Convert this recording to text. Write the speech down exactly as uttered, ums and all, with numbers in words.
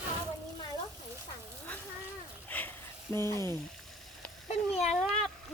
วันนี้มาลอกสังสังนะคะ นี่ เป็นเมียลาบ